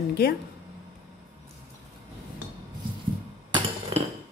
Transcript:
गया।